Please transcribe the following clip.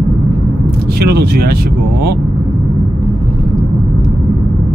신호등 주의하시고.